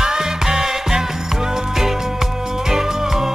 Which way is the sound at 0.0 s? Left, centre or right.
Centre.